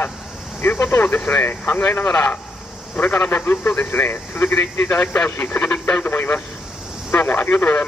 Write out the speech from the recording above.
ということをですね、考えながら、これからもずっとですね、続けていっていただきたいし、続けていきたいと思います。どうもありがとうございます。